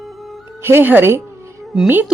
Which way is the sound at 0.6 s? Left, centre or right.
Right.